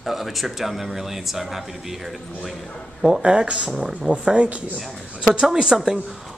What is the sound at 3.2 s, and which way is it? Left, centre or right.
Speech, right.